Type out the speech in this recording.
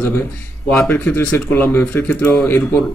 যাবে। ওয়ার্পের ক্ষেত্রে সেট করলাম, ওয়েফটের ক্ষেত্রেও এর উপর।